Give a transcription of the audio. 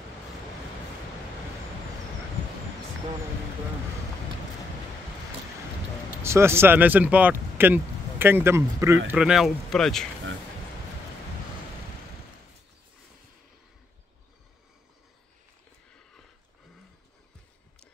So this is an Isambard Kingdom Brunel Bridge.